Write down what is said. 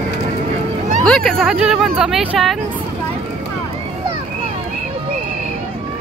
Look, it's 101 Dalmatians.